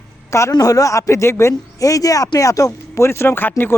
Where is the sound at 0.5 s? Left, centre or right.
Left.